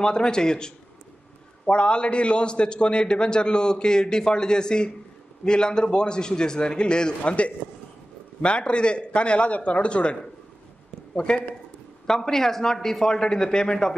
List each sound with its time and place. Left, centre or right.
0.0 s a man's voice: centre
11.1 s a man's voice: left
12.1 s speech: centre